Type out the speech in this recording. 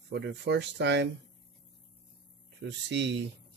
For the first time to see.